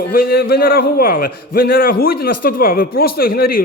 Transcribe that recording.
Ви не реагували. Ви не реагуєте на 102, ви просто ігноруєте.